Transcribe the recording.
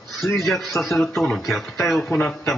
衰弱させる等の虐待を行った。